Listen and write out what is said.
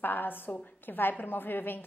Espaço, que vai promover o evento.